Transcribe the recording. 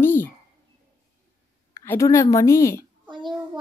I don't have money.